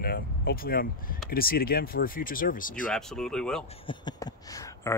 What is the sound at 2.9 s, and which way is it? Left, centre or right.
Speech, centre.